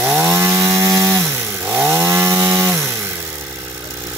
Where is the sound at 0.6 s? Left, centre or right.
Right.